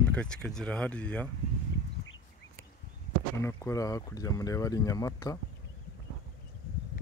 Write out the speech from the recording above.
Kikagera hariya, urabona ko ari hakurya mureba ari Nyamata.